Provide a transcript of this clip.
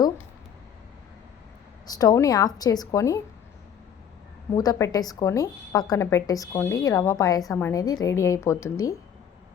స్టవ్ని ఆఫ్ చేసుకొని మూత పెట్టేసుకొని పక్కన పెట్టేసుకోండి. రవ్వ పాయసం అనేది రెడీ అయిపోతుంది.